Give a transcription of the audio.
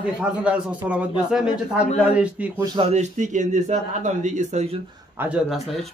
Farzandlari sog' salomat bo'lsa, menimcha tabriklarni eshitdik, qo'shiqlarni eshitdik. Endi esa har doimgidek esdalik uchun ajoyib rasmlarga.